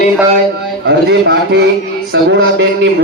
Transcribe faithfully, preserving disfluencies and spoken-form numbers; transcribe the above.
ભાઈ હરજી ભાટી સગુણાબેનની.